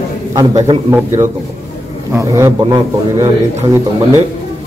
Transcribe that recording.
Ani bai khe North Gate o tongo. Hingke bono tonina hinwi thangwi tongmani.